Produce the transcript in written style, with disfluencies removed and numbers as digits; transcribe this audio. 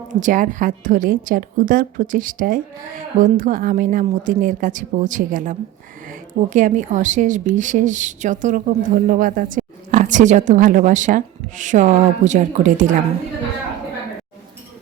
যার হাত ধরে, যার উদার প্রচেষ্টায় বন্ধু আমেনা মতিনের কাছে পৌঁছে গেলাম। ওকে আমি অশেষ বিশেষ যত রকম ধন্যবাদ আছে, যত ভালোবাসা সব উজাড় করে দিলাম।